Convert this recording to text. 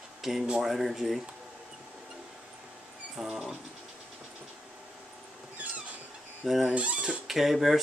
Gained more energy. Then I took Carebear